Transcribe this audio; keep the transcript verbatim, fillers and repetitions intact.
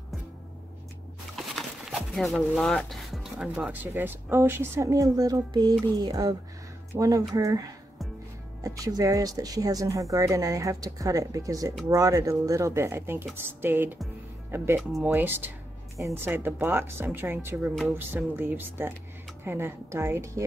We have a lot to unbox, you guys. Oh, she sent me a little baby of one of her echeverias that she has in her garden, and I have to cut it because it rotted a little bit. I think it stayed a bit moist inside the box. I'm trying to remove some leaves that kind of died here.